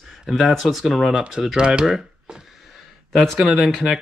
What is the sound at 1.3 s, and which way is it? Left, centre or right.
Speech, centre.